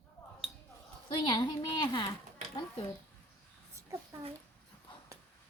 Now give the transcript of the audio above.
ซื้อหยังให้แม่ค่ะวันเกิด กระเป๋า